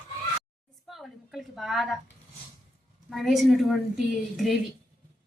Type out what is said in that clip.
కలిసిపోవాలి ముక్కలకి బాగా మనం వేసినటువంటి గ్రేవీ.